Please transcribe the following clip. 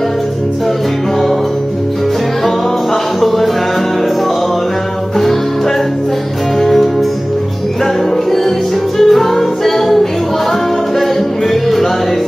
เธอไม่รอ ฉันขอภาวนาพอแล้ว นั่นคือฉันจะรักเธอไม่ว่าเป็นเมื่อไร